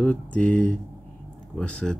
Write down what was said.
T kuasa.